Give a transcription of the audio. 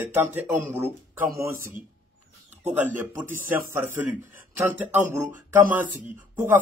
Temps tɛ anw bolo k'an m'an sigi ko ka les politiciens farfelus. Temps tɛ anw bolo k'an m'an sigi ko ka.